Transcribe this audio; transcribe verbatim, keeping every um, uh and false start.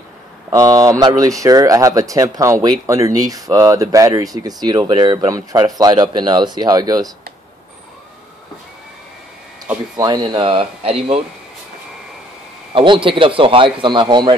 Uh, I'm not really sure. I have a ten pound weight underneath uh, the battery, so you can see it over there. But I'm gonna try to fly it up and uh, let's see how it goes. I'll be flying in uh, A T I mode. I won't take it up so high because I'm at home right